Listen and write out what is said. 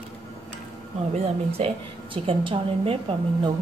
Rồi bây giờ mình sẽ chỉ cần cho lên bếp và mình nấu.